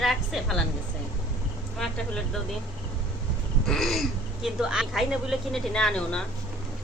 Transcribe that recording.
রাখছে, ফালান গেছে। আমার একটা প্লেট দাও দি। কিন্তু আমি খাই না বলে কিনে টিনে আনেও না।